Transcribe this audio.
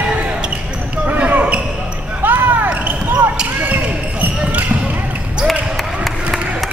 5, 4, 3.